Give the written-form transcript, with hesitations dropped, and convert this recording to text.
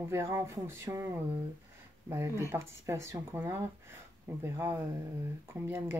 On verra en fonction des participations qu'on a. On verra combien de